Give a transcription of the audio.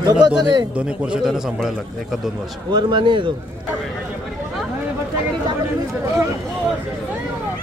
दोन एक वर्ष त्यांना सांभाळायला लागतं, एखाद दोन वर्ष. वरमाने येतो.